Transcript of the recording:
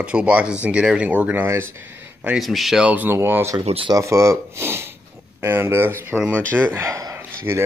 Toolboxes and get everything organized. I need some shelves on the wall so I can put stuff up. And that's pretty much it. Just get